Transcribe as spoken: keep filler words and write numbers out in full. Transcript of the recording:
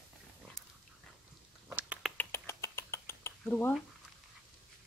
이리 와.